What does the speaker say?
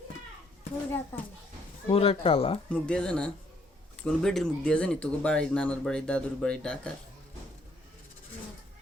পুরা কালা। পুরা কালা। মুখ দিয়ে যায় না কোন বেডির মুখ দিয়ে জানি তোকে বাড়ি, নানার বাড়ি, দাদুর বাড়ি, ডাকার।